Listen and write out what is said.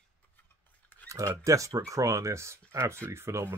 Desperate Cry on this, absolutely phenomenal.